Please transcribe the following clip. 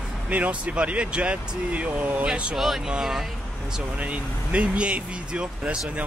Nei nostri vari viaggetti o insomma nei miei video. Adesso andiamo.